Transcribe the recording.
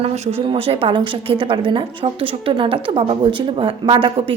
আমার শ্বশুর মশাই পালং শাক খেতে পারবে না, শক্ত শক্ত ডাঁটা, তো বাবা বলছিল বাঁধাকপি।